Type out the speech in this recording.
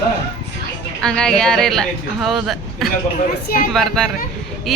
ಹಂಗಾಗಿ ಯಾರಿಲ್ಲ. ಹೌದು, ಬರ್ತಾರೆ.